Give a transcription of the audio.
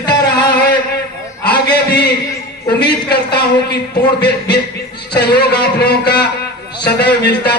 रहा है। आगे भी उम्मीद करता हूं कि पूर्ण सहयोग आप लोगों का सदैव मिलता।